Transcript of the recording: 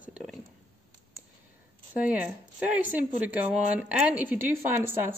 Are doing. So yeah, very simple to go on, and if you do find it starts